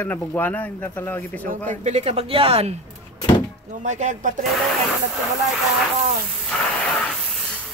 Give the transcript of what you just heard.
Nabugwana, hindi talaga pisuka. Bili ka bagyan. No may kaya patreno, may nagtumalay ka ako.